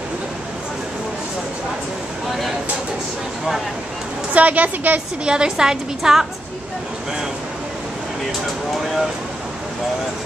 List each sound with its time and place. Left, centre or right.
4.3 s a woman's voice: right
5.2 s a woman's voice: centre